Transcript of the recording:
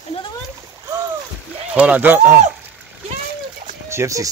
Another one? Oh, yay. Hold on, don't. Oh. Yay, look at you. Gypsy.